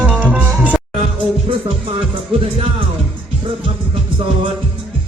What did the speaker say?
องค์พระสัมมาสัมพุทธเจ้า พระธรรมคำสอน